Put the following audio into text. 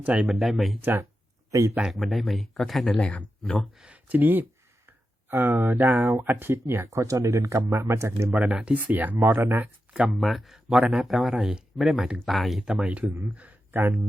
ใจมันได้ไหมจะตีแตกมันได้ไหมก็แค่นั้นแหละครับเนาะทีนี้ ดาวอาทิตย์เนี่ยโคจรในเรือนกัมมะมาจากเรือนมรณะที่เสียมรณะกัมมะมรณะแปลว่าอะไรไม่ได้หมายถึงตายแต่หมายถึงการ